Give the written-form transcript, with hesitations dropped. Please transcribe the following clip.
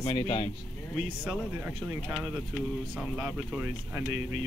Many times. We sell it actually in Canada to some laboratories and they reuse.